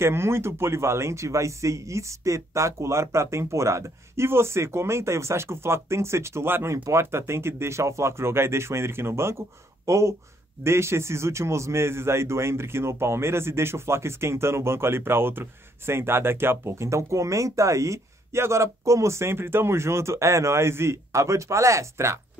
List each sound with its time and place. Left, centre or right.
0.0 s a man's voice: right